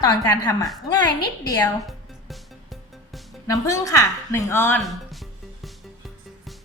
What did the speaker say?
ตอนการทำอ่ะง่ายนิดเดียว น้ำผึ้งค่ะ 1 ออน